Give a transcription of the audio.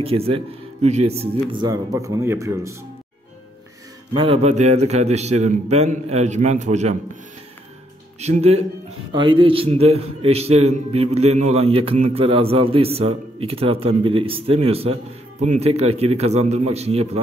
Herkese ücretsiz yıldızname bakımını yapıyoruz. Merhaba değerli kardeşlerim, ben Ercüment Hocam. Şimdi aile içinde eşlerin birbirlerine olan yakınlıkları azaldıysa, iki taraftan biri istemiyorsa bunu tekrar geri kazandırmak için yapılan